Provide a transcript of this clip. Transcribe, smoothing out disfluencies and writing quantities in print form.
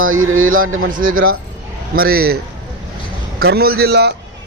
ఇలాంటి మనిషి దగ్గర మరి కర్నూలు జిల్లా.